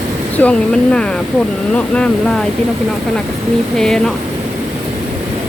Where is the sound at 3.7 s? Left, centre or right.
Centre.